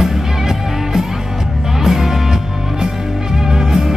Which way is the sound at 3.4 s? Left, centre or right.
Centre.